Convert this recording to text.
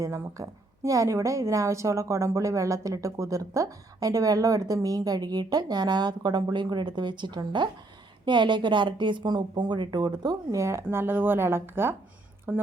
നമുക്ക് ഞാനിവിടെ ഇതിനാവശ്യമുള്ള കുടംപുളി വെള്ളത്തിലിട്ട് കുതിർത്ത് അതിന്റെ വെള്ളം എടുത്ത് മീൻ കഴുകിയിട്ട് ഞാൻ ആ കുടംപുളിയും കൂടി എടുത്ത് വെച്ചിട്ടുണ്ട്. ഇനി അതിലേക്ക് ഒരു അര ടീസ്പൂൺ ഉപ്പും കൂടി ഇട്ട് കൊടുത്തു. ഇനി നല്ലതുപോലെ ഇളക്കുക. ഒന്ന്.